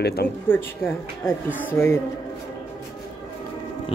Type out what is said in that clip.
Там. Вот дочка описывает.